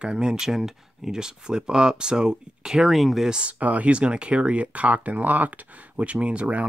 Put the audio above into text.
I mentioned, you just flip up. So carrying this, he's going to carry it cocked and locked, which means around